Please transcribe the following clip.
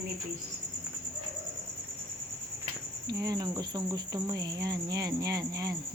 Nipis. Ayan, ang gustong gusto mo eh. Yan, yan, yan, yan.